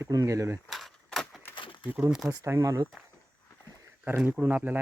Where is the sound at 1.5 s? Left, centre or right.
Left.